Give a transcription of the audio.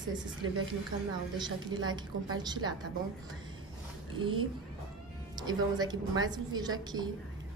Se inscrever aqui no canal, deixar aquele like e compartilhar, tá bom? E vamos aqui por mais um vídeo aqui.